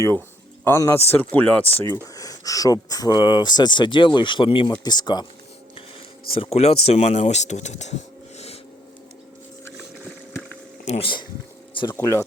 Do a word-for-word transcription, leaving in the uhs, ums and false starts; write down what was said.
А на циркуляцію, щоб е, все це діло йшло мимо піска. Циркуляція у мене ось тут. От. Ось циркуляція.